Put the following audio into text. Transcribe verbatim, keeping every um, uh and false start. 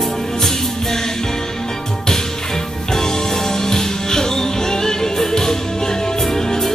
Tonight. Oh, baby.